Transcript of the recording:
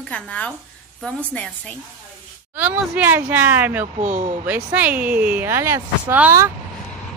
No canal, vamos nessa, hein? Vamos viajar, meu povo, é isso aí, olha só.